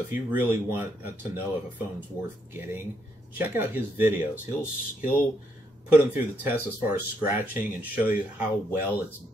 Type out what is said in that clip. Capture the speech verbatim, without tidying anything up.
If you really want to know if a phone's worth getting, check out his videos. He'll, he'll put them through the test as far as scratching and show you how well it's